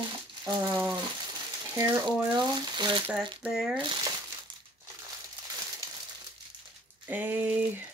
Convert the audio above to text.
Hair oil right back there. A